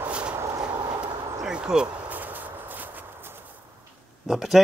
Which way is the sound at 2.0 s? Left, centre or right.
Right.